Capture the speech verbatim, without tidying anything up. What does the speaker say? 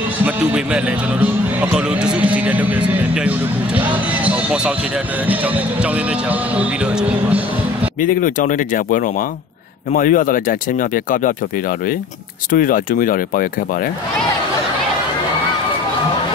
မတူပေမဲ့လည်း ကျွန်တော်တို့အကုန်လုံးတစုတစည်းတည်းလုပ်တယ်ဆိုတဲ့ပြယုဂ်တစ်ခု ကျွန်တော်တို့ပေါ်ဆောင်ချင်တဲ့အတွက် ဒီကျောင်းကျောင်းတွင်းသင်္ကြန်ကိုကျွန်တော်ပြီးတော့အချိန်ပါ။ မြေဒီကလိုကျောင်းတွင်းသင်္ကြန်ပွဲတော်မှာ မြန်မာရိုးရာတော်ကြံချင်းများပြကပြဖျော်ဖြေတာတွေ စတူဒီယိုကျွေးမွေးတာတွေပါဝင်ခဲ့ပါတယ်။